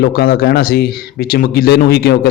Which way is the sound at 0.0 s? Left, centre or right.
Left.